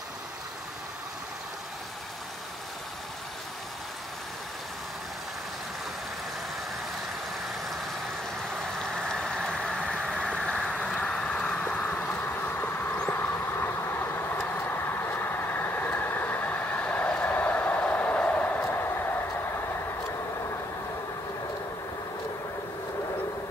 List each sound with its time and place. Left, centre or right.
8.8 s vehicle: centre; by 18.9 s left